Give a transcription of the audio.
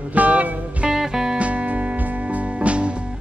Da.